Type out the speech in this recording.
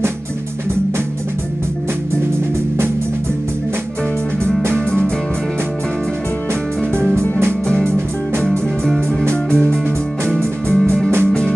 (no speech)